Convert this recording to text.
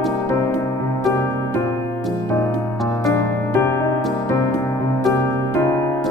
(no speech)